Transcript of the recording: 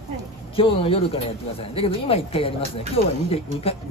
今日の夜からやってください。だけど今1回やりますね。今日は2回。